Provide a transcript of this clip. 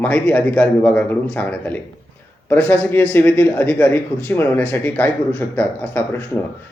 माहिती अधिकार विभागाकडून सांगण्यात आले. प्रशासकीय सेवेतील अधिकारी खुर्ची मिळवण्यासाठी काय करू शकतात, असा प्रश्न.